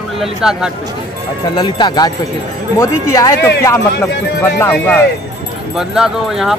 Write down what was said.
ललिता घाट पे थे। अच्छा, ललिता घाट पे थे। मोदी जी आए तो क्या मतलब कुछ बदला हुआ? बदला तो यहाँ।